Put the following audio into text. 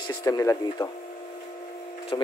System nila dito. So